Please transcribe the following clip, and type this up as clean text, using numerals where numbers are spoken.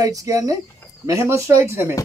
ස්ට්‍රයිඩ්ස් කියන්නේ මෙහෙම ස්ට්‍රයිඩ්ස් නෙමෙයි.